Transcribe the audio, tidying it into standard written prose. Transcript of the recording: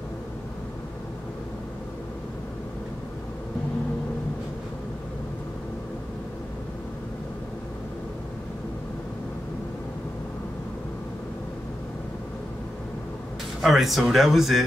All right, so that was it.